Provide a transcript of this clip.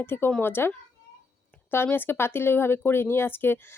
থেকেও মজা। তো আমি আজকে পাতিলে ওইভাবে করিনি, আজকে।